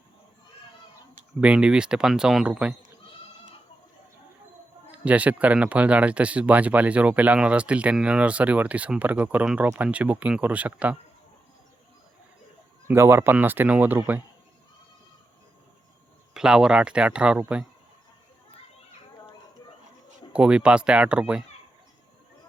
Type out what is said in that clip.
भेंडी 20 ते 55 रुपये. ज्या शेतकऱ्यांना फळझाडाची तसेच भाजीपाल्याचे रोपे लागणार असतील, त्यांनी नर्सरीवरती संपर्क करून रोपांची बुकिंग करू शकता. गवार 50 ते 90 रुपये. फ्लावर 8 ते 18 रुपये. कोबी 5 ते 8 रुपये.